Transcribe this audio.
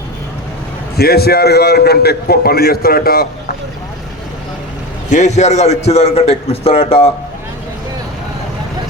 కేసీఆర్ గారి కంటే ఎక్కువ పని చేస్తారట, కేసీఆర్ గారు ఇచ్చేదానికంటే ఎక్కువ ఇస్తారట.